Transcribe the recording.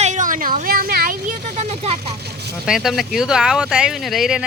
અને હવે અમે આવીએ તો તમે જાતા હતા. તઈ તમને કીધું તો આવો તો આવી ને રહી રહીને.